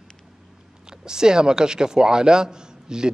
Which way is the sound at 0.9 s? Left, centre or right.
Centre.